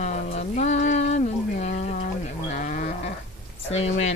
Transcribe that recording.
La la la la la. Sing.